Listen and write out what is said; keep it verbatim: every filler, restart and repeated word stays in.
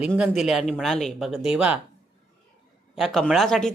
आलिंगन दिले आणि म्हणाले, बघ देवा, या कमळासाठी.